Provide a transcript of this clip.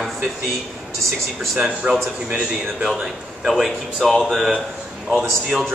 50 to 60% relative humidity in the building. That way it keeps all the steel